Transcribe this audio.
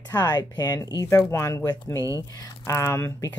Tide pen, either one with me, because